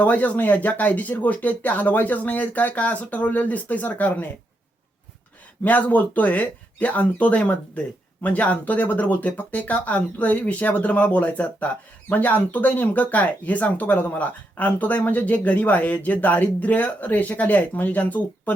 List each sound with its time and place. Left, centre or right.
0.0 s speech: left
5.6 s speech: left